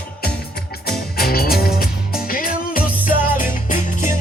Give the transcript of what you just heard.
Індуса він.